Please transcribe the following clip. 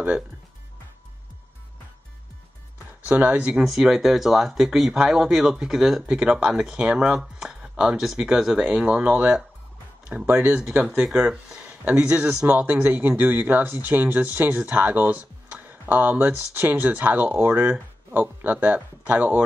Of it. So now, as you can see right there, it's a lot thicker. You probably won't be able to pick it up on the camera, just because of the angle and all that. But it does become thicker. And these are just small things that you can do. You can obviously change. Let's change the toggles. Let's change the toggle order. Oh, not that. Toggle order.